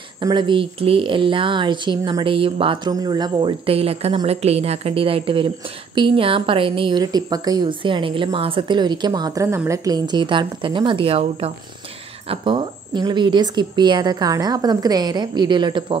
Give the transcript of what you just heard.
നമ്മൾ വീക്ക്ലി എല്ലാ ആഴ്ചയും നമ്മുടെ ഈ ബാത്റൂമിലുള്ള വോൾ ടൈലൊക്കെ നമ്മൾ ക്ലീൻ ആക്കേണ്ടതായിട്ട് വരും. അപ്പോൾ ഈ ഞാൻ പറയുന്ന ഈ ഒരു ടിപ്പൊക്കെ യൂസ് ചെയ്യുകയാണെങ്കിൽ മാസത്തിലൊരിക്കൽ മാത്രം നമ്മൾ ക്ലീൻ ചെയ്താൽ തന്നെ മതിയാവും കേട്ടോ. അപ്പോൾ നിങ്ങൾ വീഡിയോ സ്കിപ്പ് ചെയ്യാതെ കാണുക. അപ്പോൾ നമുക്ക് നേരെ വീഡിയോയിലോട്ട് പോകാം.